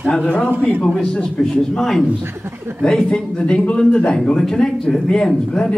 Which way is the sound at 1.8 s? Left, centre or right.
Centre.